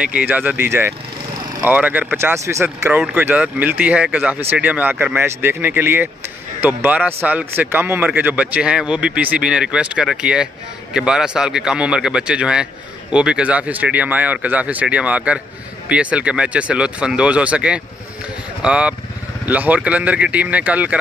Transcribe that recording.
की इजाज़त दी जाए। और अगर 50% क्राउड को इजाज़त मिलती है कज़ाफ़ी स्टेडियम में आकर मैच देखने के लिए, तो 12 साल से कम उम्र के जो बच्चे हैं वो भी PCB ने रिक्वेस्ट कर रखी है कि 12 साल के कम उम्र के बच्चे जो हैं वो भी कज़ाफ़ी स्टेडियम आएँ और कज़ाफ़ी स्टेडियम आकर PSL के मैचेस से लुत्फ़ अंदोज़ हो सकें। लाहौर कलंदर की टीम ने कल।